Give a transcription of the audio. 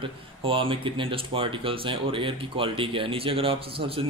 हवा में कितने डस्ट पार्टिकल्स हैं और एयर की क्वालिटी क्या है। नीचे अगर आप सबसे